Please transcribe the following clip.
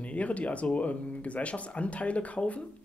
Die also Gesellschaftsanteile kaufen.